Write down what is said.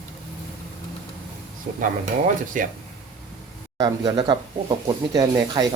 สุดน้ำมันฮ้อนเสียบๆน้ำเดือดแล้วครับโอ้ปรากฏมีแต่แม่ไข่ครับ